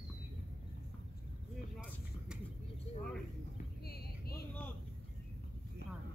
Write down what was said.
Sorry.